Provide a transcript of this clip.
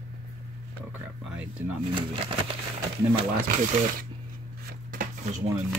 Oh crap, I did not move it. And then my last pickup was one of